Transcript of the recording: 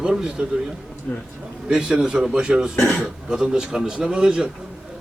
Var mı diktatör ya? Evet. 5 sene sonra başarısız olsa vatandaş karnesine bakacak.